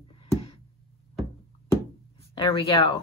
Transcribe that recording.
There we go.